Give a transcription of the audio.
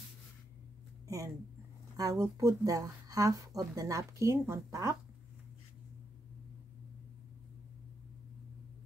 And I will put the half of the napkin on top.